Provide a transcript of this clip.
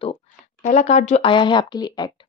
तो पहला कार्ड जो आया है आपके लिए एक्ट।